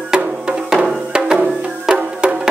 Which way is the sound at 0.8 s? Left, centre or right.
Centre.